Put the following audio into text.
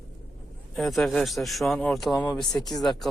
Evet arkadaşlar, şu an ortalama bir 8 dakika.